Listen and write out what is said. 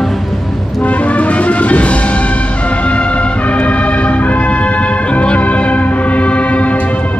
Muy corto.